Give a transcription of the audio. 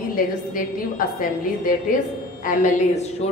Legislative Assembly, that is MLAs, should.